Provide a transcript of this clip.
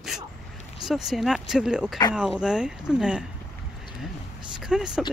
It's obviously an active little canal though, isn't it? It's kind of something.